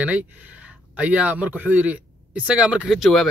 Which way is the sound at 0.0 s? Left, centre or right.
Centre.